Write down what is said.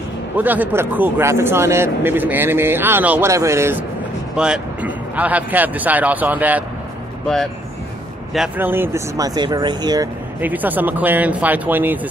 We'll definitely put a cool graphics on it, maybe some anime, I don't know, whatever it is. But I'll have Kev decide also on that. But definitely, this is my favorite right here. If you saw some McLaren 520s,